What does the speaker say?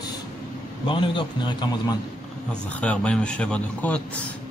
בואו נבדוק, נראה כמה זמן. אז אחרי 47 דקות.